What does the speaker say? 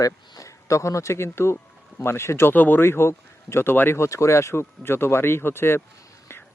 তখন হচ্ছে কিন্তু মানে সে যত বড়ই হোক, যতবারই হজ করে আসুক, যতবারই হচ্ছে।